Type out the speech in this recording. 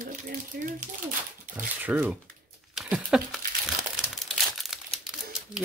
Up being 2 years old. That's true.